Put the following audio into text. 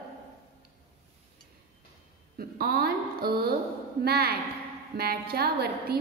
On a mat, मॅटच्या वरती.